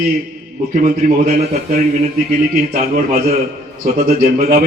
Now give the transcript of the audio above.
मुख्यमंत्री महोदयांना तत्कालीन विनंती केली की हे चांदवड माझं स्वतःचं जन्मगाव.